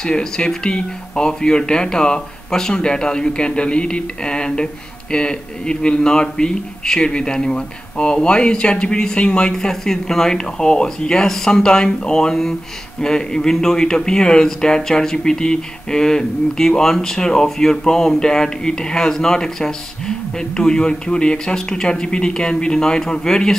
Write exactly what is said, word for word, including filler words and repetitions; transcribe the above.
safety of your data, personal data, you can delete it and uh, it will not be shared with anyone. Uh, why is ChatGPT saying my access is denied? Oh, yes, sometime on uh, window it appears that ChatGPT uh, give answer of your prompt that it has not access uh, to your query. Access to ChatGPT can be denied for various